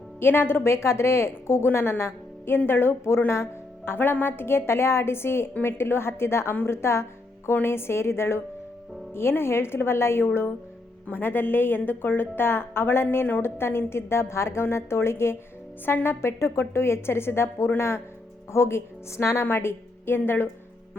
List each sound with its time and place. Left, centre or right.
0.2 s a woman's voice: left
3.2 s music: left
3.9 s a woman's voice: left
19.5 s a woman's voice: left